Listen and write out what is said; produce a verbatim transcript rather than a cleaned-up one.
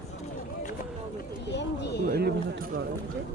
이엠지. 엘리베이터가.